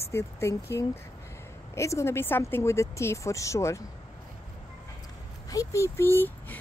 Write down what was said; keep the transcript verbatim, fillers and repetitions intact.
Still thinking. It's gonna be something with a T for sure. Hi, Pee.